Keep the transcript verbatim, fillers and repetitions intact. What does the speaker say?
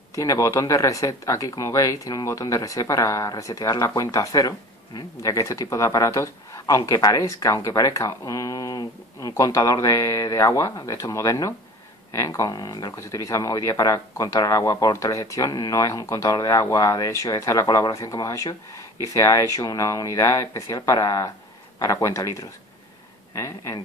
Tiene botón de reset aquí, como veis, tiene un botón de reset para resetear la cuenta a cero, ¿m? Ya que este tipo de aparatos, aunque parezca, aunque parezca un, un contador de, de agua, de estos modernos, ¿eh? Con, de los que se utilizan hoy día para contar el agua por telegestión, no es un contador de agua. De hecho, esta es la colaboración que hemos hecho y se ha hecho una unidad especial para, para cuenta litros, ¿eh?